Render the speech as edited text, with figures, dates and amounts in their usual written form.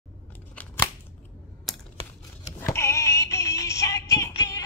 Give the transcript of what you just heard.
Baby shark.